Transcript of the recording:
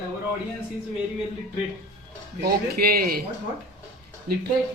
Our audience is very well literate. Okay. What? Literate.